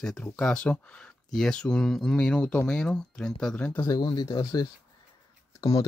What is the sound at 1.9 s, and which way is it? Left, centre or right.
Speech, centre.